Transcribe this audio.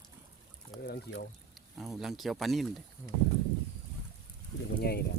เออ หลังเขียว เอาหลังเขียวปลานิลเด้ เดี๋ยวมันใหญ่แล้ว